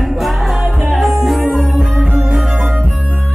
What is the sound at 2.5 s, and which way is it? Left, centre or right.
Music, right.